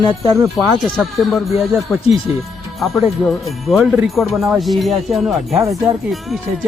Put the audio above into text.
અને અત્યારે 5 સપ્ટેમ્બર 2025એ આપણે વર્લ્ડ રેકોર્ડ બનાવવા જઈ રહ્યા છે અને 18,000 કે 21,000.